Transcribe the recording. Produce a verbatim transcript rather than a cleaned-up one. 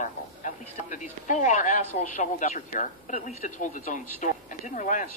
At least that these four assholes shoveled out here, but at least it told its own story and didn't rely on.